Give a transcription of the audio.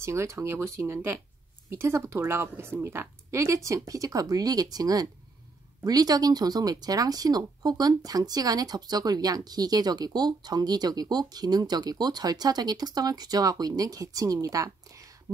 계층을 정의해 볼 수 있는데 밑에서부터 올라가 보겠습니다. 1계층 physical 물리계층은 물리적인 전송 매체랑 신호 혹은 장치 간의 접속을 위한 기계적이고 전기적이고 기능적이고 절차적인 특성을 규정하고 있는 계층입니다.